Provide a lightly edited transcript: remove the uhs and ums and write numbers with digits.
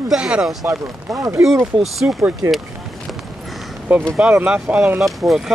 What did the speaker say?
That a beautiful super kick. But Bravado not following up for a